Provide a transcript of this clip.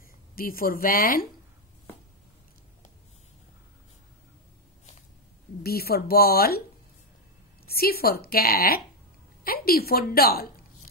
V for van, B for ball, C for cat and D for doll.